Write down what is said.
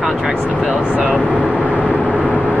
Contracts to fill, so.